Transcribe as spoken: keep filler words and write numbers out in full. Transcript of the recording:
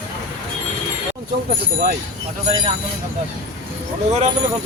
চলতেছে তো ভাই, অটো গাড়ি নিয়ে আন্দোলন চলতেছে। অটো গাড়ি আন্দোলন।